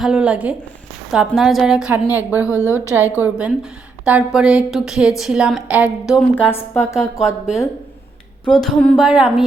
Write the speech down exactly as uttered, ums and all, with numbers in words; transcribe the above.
ভালো লাগে। তো আপনারা যারা খাননি একবার হলেও ট্রাই করবেন। তারপরে একটু খেয়েছিলাম একদম গাছ পাকা কদবেল। প্রথমবার আমি।